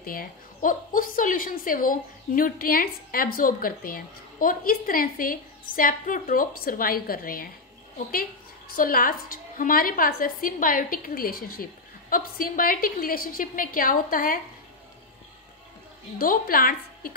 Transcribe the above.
हैं और उस सॉल्यूशन से वो न्यूट्रिएंट्स एब्जॉर्ब करते हैं और इस तरह से सैप्रोट्रोप सर्वाइव कर रहे हैं। Okay, so last हमारे पास है सिम्बायोटिक रिलेशनशिप। अब सिम्बायोटिक रिलेशनशिप में क्या होता है, दो प्लांट्स।